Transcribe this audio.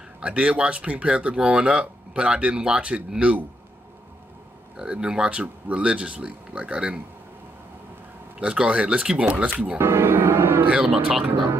I did watch Pink Panther growing up, but I didn't watch it new. I didn't watch it religiously. Like, I didn't. Let's go ahead. Let's keep going. Let's keep going. What the hell am I talking about?